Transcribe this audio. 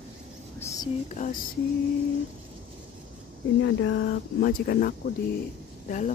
Asik, asik. Ini ada majikan aku di dalam.